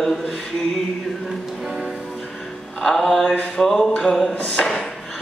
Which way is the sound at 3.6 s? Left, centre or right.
Centre.